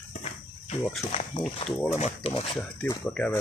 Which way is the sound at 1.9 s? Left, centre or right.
Left.